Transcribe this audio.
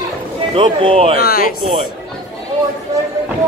Good boy. Nice. Good boy.